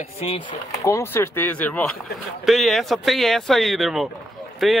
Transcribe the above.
Sim, com certeza, irmão. Tem essa ainda, irmão. Tem.